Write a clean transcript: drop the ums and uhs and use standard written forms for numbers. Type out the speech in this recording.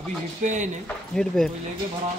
अभी हिट पे है नहीं। हिट पे। कोई लेके भरा।